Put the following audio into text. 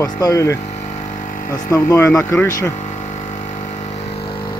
Поставили основное на крыше.